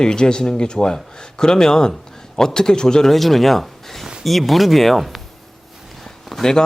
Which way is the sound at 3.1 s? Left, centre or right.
Centre.